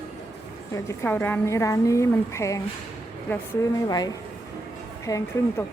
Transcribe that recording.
เราจะเข้าร้านนี้ร้านนี้มันแพง เราซื้อไม่ไหว แพงครึ่งต่อ